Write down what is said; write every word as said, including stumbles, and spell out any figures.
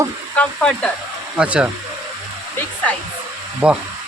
Comforter. আচ্ছা। Big size. বাহ।